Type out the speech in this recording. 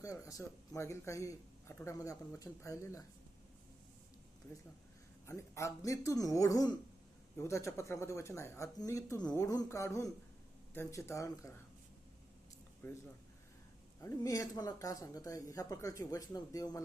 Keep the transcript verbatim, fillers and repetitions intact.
कर, असं मागील काही आठवड्यामध्ये आपण वचन पाहिलेलं आहे. Praise Lord. आणि अग्नीतून ओढून, यहुदाच्या पत्रामध्ये वचन आहे, अग्नीतून ओढून काढून त्यांचे तारण करा. Praise Lord. आणि मी हे तुम्हाला का सांगत आहे, ह्या प्रकारचे वचन देव मला.